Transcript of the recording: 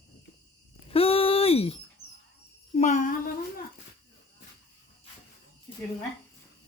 เฮ้ย มาแล้วนะ คิดถึงไหม?